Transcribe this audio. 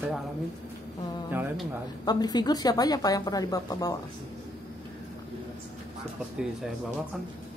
Saya alami. Yang lain nggak ada. Public figure siapa aja Pak yang pernah Bapak bawa? Seperti saya bawa kan.